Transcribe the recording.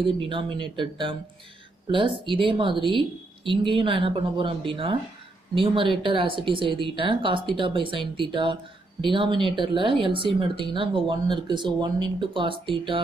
இது denominator term. Plus இதே மாதிரி இங்கேயும் நான் என்ன பண்ண போகிறேன் அப்படின்னா, numerator as it is எழுதிக்கிட்டேன், cos theta by sine theta. டினாமினேட்டரில் எல்சிஎம் எடுத்தீங்கன்னா அங்கே ஒன் இருக்குது. So one into cos theta.